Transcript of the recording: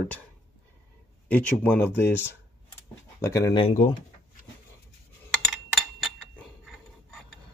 Each one of these like at an angle.